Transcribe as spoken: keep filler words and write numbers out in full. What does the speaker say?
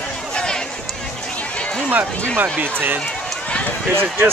We might we might be a ten. Is it just